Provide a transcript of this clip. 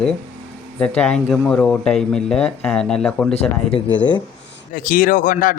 இந்த டேங்கும் ஒரு ஓட்டையும் இல்லை, நல்ல கண்டிஷனாக இருக்குது. இந்த ஹீரோ ஹோண்டா.